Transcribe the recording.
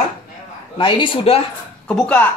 Nah, ini sudah kebuka.